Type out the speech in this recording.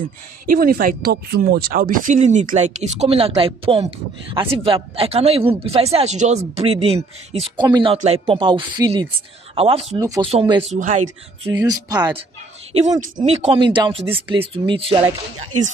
Even if I talk too much, I'll be feeling it like it's coming out like pump. As if I cannot even, if I say I should just breathe in, it's coming out like pump. I'll feel it. I'll have to look for somewhere to hide, to use pad. Even me coming down to this place to meet you, like it's.